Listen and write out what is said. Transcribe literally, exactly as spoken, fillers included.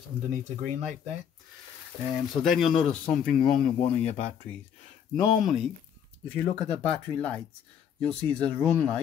Underneath the green light there. Um, so then you'll notice something wrong with one of your batteries. Normally, if you look at the battery lights, you'll see the run light.